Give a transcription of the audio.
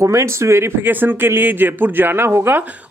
Documents verification के लिए जयपुर जाना होगा।